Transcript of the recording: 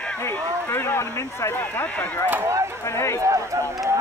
Hey, it's better to run them inside than outside, right? But hey.